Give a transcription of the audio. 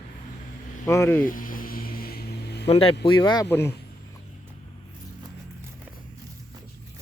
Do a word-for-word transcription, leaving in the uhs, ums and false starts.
อ๋อดิ มันได้ปุ๋ยวะบน